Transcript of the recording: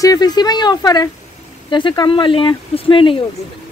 सिर्फ इसी में ही ऑफर है, जैसे कम वाले हैं उसमें नहीं होगी।